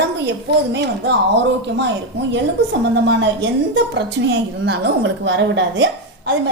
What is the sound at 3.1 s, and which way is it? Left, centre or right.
A woman's voice, right.